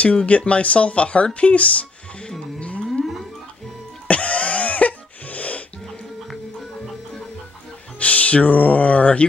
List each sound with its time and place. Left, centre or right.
0.0 s speech: left
4.1 s cough: left
8.0 s speech: left